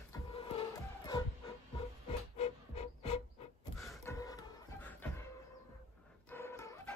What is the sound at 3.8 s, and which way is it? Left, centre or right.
Beatboxing, centre.